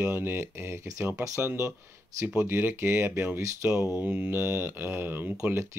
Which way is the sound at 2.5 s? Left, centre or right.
Right.